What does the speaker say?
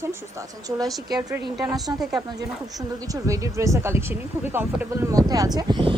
সুস্থ আছেন। চলে আসি care trade international থেকে আপনার জন্য খুব সুন্দর কিছু রেডি ড্রেসের কালেকশন, খুবই কমফোর্টেবলের মধ্যে আছে।